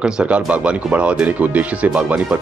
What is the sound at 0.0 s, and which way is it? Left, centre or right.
Speech, centre.